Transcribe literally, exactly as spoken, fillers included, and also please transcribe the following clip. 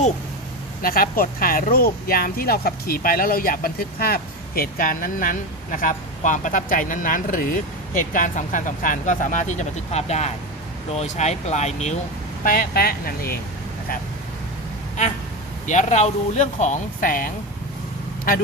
ปนะครับ กดถ่ายรูปยามที่เราขับขี่ไปแล้วเราอยากบันทึกภาพเหตุการณ์นั้นๆนะครับ ความประทับใจนั้นๆ หรือเหตุการณ์สำคัญสำคัญก็สามารถที่จะบันทึกภาพได้ โดยใช้ปลายนิ้วแปะแปะนั่นเองนะครับ อ่ะเดี๋ยวเราดูเรื่องของแสง